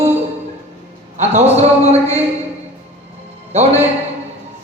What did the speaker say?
అంత అవసరం మనకి? ఏమండి?